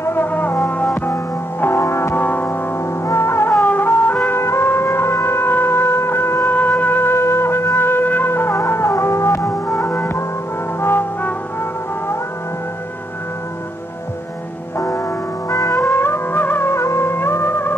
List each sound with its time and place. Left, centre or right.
0.0 s music: left
2.2 s music: left
3.1 s music: left
10.8 s brass instrument: left
15.5 s music: left
15.9 s music: left